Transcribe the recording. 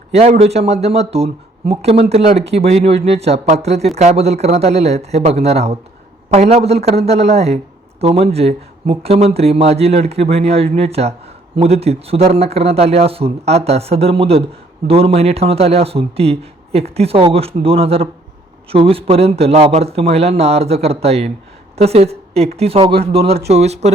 या व्हिडिओच्या माध्यमातून मुख्यमंत्री लाडकी बहीण योजनेच्या पात्रतेत काय बदल करण्यात आलेले आहेत हे बघणार आहोत. पहिला बदल करण्यात आलेला आहे तो म्हणजे मुख्यमंत्री माझी लाडकी बहीण योजनेच्या मुदतीत सुधारणा करण्यात आली असून आता सदर मुदत 2 महिने ठेवण्यात आली असून ती 31 ऑगस्ट 2024पर्यंत लाभार्थी महिलांना अर्ज करता येईल. तसेच 31 ऑगस्ट 2024पर्यंत.